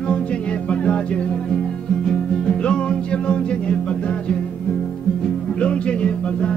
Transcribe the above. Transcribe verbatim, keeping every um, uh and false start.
Lundzie, nie w Bagdadzie. W Lundzie, w Lundzie, nie w Bagdadzie. W Lundzie, nie w Bagdadzie.